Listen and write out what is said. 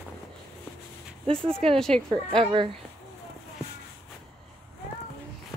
This is going to take forever.